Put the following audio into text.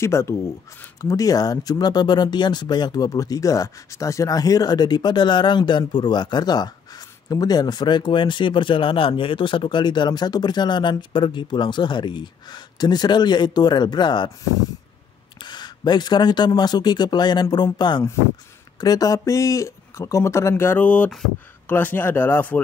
Cibatu. Kemudian jumlah pemberhentian sebanyak 23. Stasiun akhir ada di Padalarang dan Purwakarta. Kemudian frekuensi perjalanan yaitu satu kali dalam satu perjalanan pergi pulang sehari. Jenis rel yaitu rel berat. Baik, sekarang kita memasuki ke pelayanan penumpang. Kereta api Komuter Garut kelasnya adalah full.